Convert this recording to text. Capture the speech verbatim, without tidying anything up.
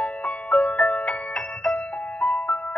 (no speech)